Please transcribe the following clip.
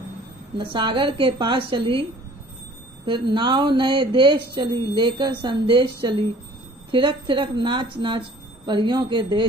सागर के पास चली। फिर नाव नए देश चली, लेकर संदेश चली, थिरक थिरक नाच नाच परियों के देश।